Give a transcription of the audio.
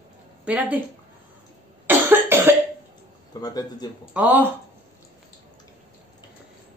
Espérate. Tómate tu tiempo. Oh.